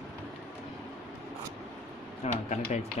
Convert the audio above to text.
Connect ஆகிடுச்சு.